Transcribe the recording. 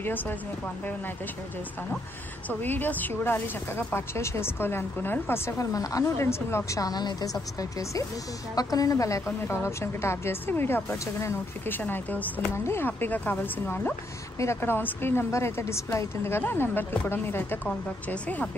Videos wise మీకు one by one అయితే share చేస్తాను. సో వీడియోస్ చూడాలి, చక్కగా పర్చేస్ చేసుకోవాలి అనుకున్నారు, first of all మన అను trends blog channel అయితే సబ్స్క్రైబ్ చేసి పక్కనున్న బెల్ ఐకాన్ మీరు ఆల్ ఆప్షన్కి ట్యాప్ చేస్తే వీడియో అప్లోడ్ చేయగానే నోటిఫికేషన్ అయితే వస్తుందండి. హ్యాపీగా కావాల్సిన వాళ్ళు మీరు అక్కడ on screen number అయితే డిస్ప్లే అవుతుంది కదా, ఆ నెంబర్కి కూడా మీరు అయితే కాల్ బ్యాక్ చేసి హ్యాపీ.